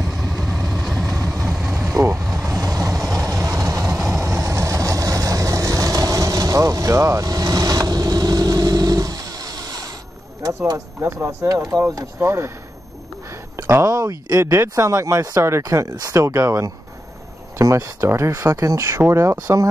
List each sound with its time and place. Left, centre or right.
0.2 s vehicle: centre
1.1 s vehicle: right
1.4 s vehicle: centre
1.8 s vehicle: right
11.2 s speech: right
12.2 s speech: right
13.7 s speech: right
13.9 s speech: right
14.4 s speech: right